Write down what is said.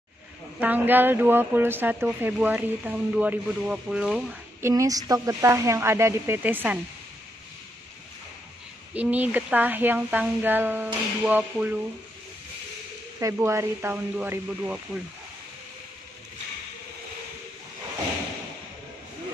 Tanggal 21 Februari tahun 2020, ini stok getah yang ada di PT Sun. Ini getah yang tanggal 20 Februari tahun 2020.